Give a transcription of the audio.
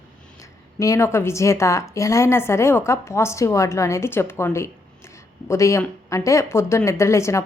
నేను ఒక విజేత. ఎలా అయినా సరే ఒక పాజిటివ్ వర్డ్లో అనేది చెప్పుకోండి. ఉదయం అంటే పొద్దున్న నిద్ర లేచిన.